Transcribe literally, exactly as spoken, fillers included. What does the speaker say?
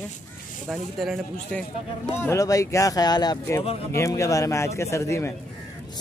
पता नहीं कितने रन पूछते हैं। बोलो भाई, क्या ख्याल है आपके गेम के बारे में आज के सर्दी में?